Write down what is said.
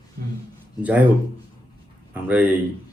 যাই হোক, আমরা এই।